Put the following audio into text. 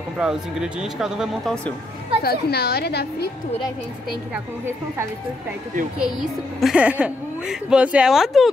Comprar os ingredientes, cada um vai montar o seu. Só que na hora da fritura a gente tem que estar com o responsável por perto, porque isso é muito Você é um adulto.